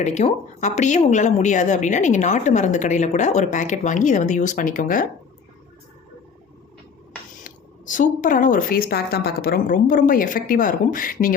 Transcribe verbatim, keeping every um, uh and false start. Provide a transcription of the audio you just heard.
கிடைக்கும். அப்படியே உங்களால் முடியாது அப்படின்னா நீங்கள் நாட்டு மருந்து கடையில் கூட ஒரு பேக்கெட் வாங்கி இதை வந்து யூஸ் பண்ணிக்கோங்க. சூப்பரான ஒரு ஃபேஸ் பேக் தான் பார்க்க போகிறோம். ரொம்ப ரொம்ப எஃபெக்டிவாக இருக்கும். நீங்கள்.